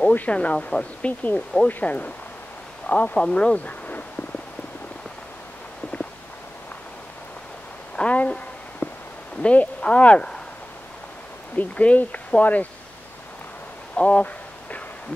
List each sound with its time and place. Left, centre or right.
0.3 s speech: left
3.2 s speech: centre
7.9 s a sound: left
9.4 s speech: left
11.5 s speech: left
14.0 s a sound: left